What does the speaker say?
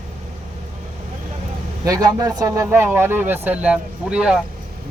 Peygamber sallallahu aleyhi ve sellem buraya.